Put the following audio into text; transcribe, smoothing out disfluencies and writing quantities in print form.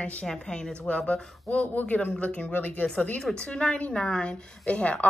Champagne as well, but we'll get them looking really good. So these were $2.99. They had